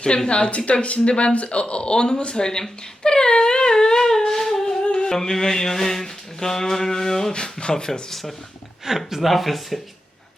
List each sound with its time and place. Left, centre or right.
0.0 s speech: left
2.4 s humming: left
4.8 s music: left
5.0 s mantra: centre
7.3 s speech: left
8.9 s speech: centre
9.2 s speech: centre